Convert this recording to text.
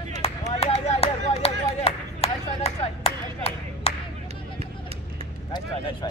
No idea, idea, idea, go idea, go idea. Nice try, nice try, nice try. Nice try, nice try.